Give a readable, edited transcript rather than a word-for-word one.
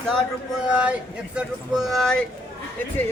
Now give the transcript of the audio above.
60 रुपये, 61 रुपये, 100.